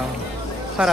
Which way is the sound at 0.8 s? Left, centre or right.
Centre.